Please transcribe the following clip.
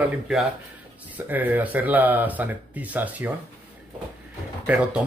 Limpiar, hacer la sanitización, pero toma.